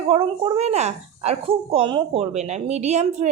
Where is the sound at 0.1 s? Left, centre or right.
Right.